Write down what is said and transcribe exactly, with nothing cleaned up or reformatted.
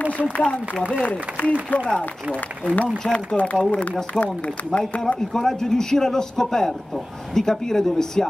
Soltanto avere il coraggio, e non certo la paura di nasconderci, ma il, il coraggio di uscire allo scoperto, di capire dove siamo.